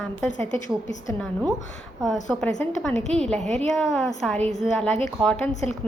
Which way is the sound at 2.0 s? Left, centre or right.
Centre.